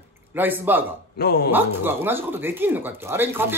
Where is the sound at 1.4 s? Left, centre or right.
Centre.